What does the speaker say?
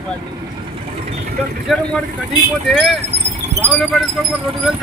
నిషేధం వాడికి కట్టిపోతే బావులో పడేసుకో 2000.